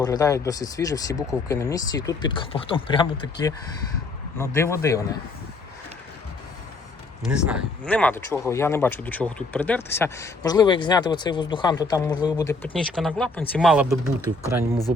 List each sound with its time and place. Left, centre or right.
0.0 s speech: centre
7.3 s speech: centre